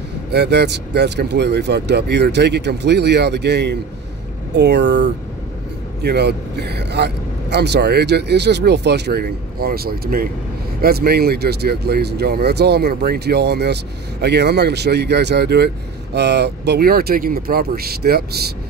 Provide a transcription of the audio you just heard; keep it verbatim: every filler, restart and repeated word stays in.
That, that's, that's completely fucked up. Either take it completely out of the game or, you know, I, I'm sorry. It just, it's just real frustrating, honestly, to me. That's mainly just it, ladies and gentlemen. That's all I'm gonna bring to y'all on this. Again, I'm not gonna show you guys how to do it, uh, but we are taking the proper steps.